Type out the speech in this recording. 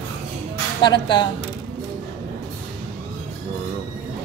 Parang ta. No.